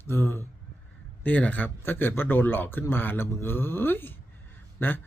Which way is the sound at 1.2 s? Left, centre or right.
Left.